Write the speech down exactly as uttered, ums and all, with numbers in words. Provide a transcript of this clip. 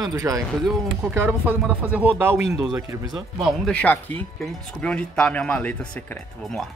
Já. Inclusive, qualquer hora eu vou fazer, mandar fazer rodar o Windows aqui, já pensou? Bom, vamos deixar aqui que a gente descobriu onde tá a minha maleta secreta. Vamos lá.